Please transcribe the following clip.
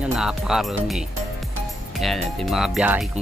Napakarami. Yan, ito yung mga biyahe kong.